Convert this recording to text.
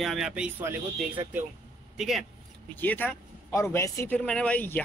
आप यहाँ पे इस वाले को देख सकते हो, ठीक है। तो ये था। और वैसे ही फिर मैंने भाई।